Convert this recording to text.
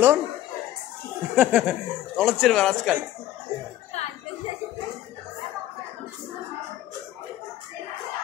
தொலைச்சிருவேன் rascal.